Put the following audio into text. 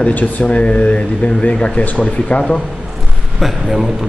Ad eccezione di Benvenga che è squalificato? Beh, abbiamo avuto